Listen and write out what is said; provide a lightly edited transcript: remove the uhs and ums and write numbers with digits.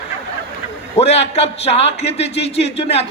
ওরে এক কাপ চা খেতে চেয়েছি, এর জন্য এত।